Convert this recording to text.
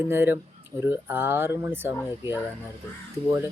വൈകുന്നേരം ഒരു 6 മണി സമയമൊക്കെ ആകാൻ നേരത്ത് ഇതുപോലെ.